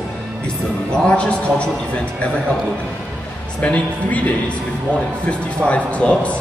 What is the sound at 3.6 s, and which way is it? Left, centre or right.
Speech, centre.